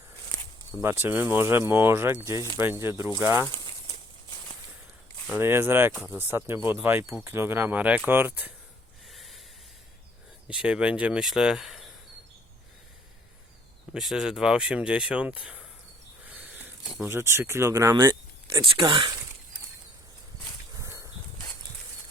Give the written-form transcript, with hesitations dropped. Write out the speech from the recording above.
Zobaczymy, może gdzieś będzie druga. Ale jest rekord. Ostatnio było 2,5 kg rekord. Dzisiaj będzie, myślę, że 2,80. Może 3 kg. Teczka.